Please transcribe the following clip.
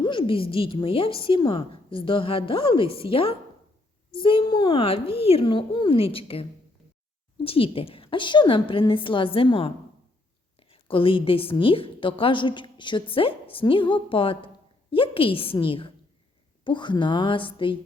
Дружбі з дітьми я всіма. Здогадались я? Зима, вірно, умнички. Діти, а що нам принесла зима? Коли йде сніг, то кажуть, що це снігопад. Який сніг? Пухнастий.